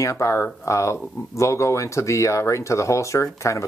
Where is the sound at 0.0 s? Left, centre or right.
Left.